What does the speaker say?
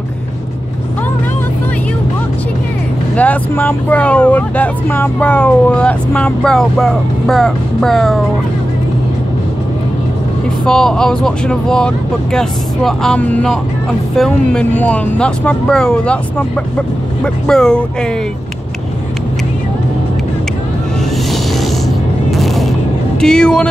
Oh no, I thought you were watching it. That's my bro, that's my bro, that's my bro, bro, bro, bro. He thought I was watching a vlog, but guess what? I'm not. I'm filming one. That's my bro, that's my bro, bro, hey. Do you want to